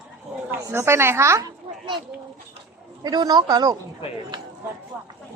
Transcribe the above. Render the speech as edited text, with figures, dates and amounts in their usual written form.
หนูไปไหนคะ ไปดูนกเหรอลูก